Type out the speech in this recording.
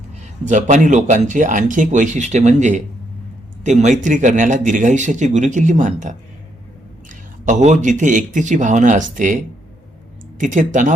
जपानी लोकांचे आणखी एक वैशिष्ट्य म्हणजे ते मैत्री करण्याला दीर्घायुष्याची गुरुकिल्ली मानतात. अहो, जिथे एकतेची भावना असते तिथे तणाव.